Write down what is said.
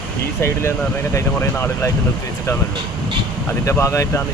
ഈ സൈഡിലെന്ന് പറഞ്ഞു കഴിഞ്ഞാൽ കഴിഞ്ഞ കുറേ നാളുകളായിട്ട് നിർത്തി വെച്ചിട്ടാണുള്ളത്. അതിന്റെ ഭാഗമായിട്ടാണ്.